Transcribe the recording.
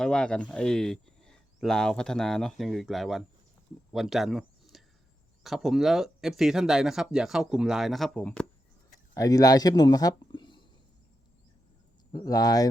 ค่อยว่ากัน ไอ้ ลาวพัฒนาเนาะยังอยู่อีกหลายวัน วันจันทร์เนอะ ครับผมแล้ว FC ท่านใดนะครับ อยากเข้ากลุ่มไลน์นะครับผม ID ไลน์เชฟหนุ่มนะครับ ไลน์